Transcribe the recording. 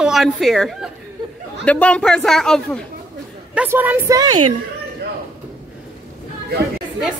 Unfair. The bumpers are up. That's what I'm saying. This